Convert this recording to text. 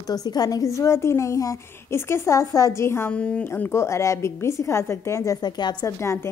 तो सिखाने की ज़रूरत ही नहीं है। इसके साथ साथ जी हम उनको अरेबिक भी सिखा सकते हैं। जैसा कि आप सब जानते।